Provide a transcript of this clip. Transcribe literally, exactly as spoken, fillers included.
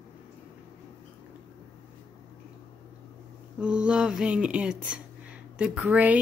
Loving it. The gray.